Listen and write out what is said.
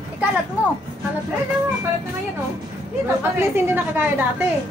Ikalat mo. Kalat mo. Ay, kalat na ngayon, oh. At least hindi na kagaya dati.